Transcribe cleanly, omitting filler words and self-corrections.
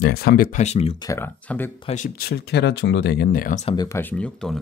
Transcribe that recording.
네, 386캐럿, 387캐럿 정도 되겠네요. 386 또는